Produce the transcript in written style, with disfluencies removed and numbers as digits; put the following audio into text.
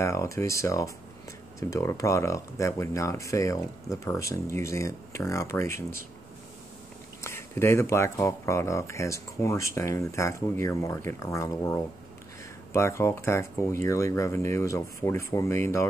Vow to himself to build a product that would not fail the person using it during operations. Today, the Blackhawk product has cornerstoned the tactical gear market around the world. Blackhawk Tactical yearly revenue is over $44 million.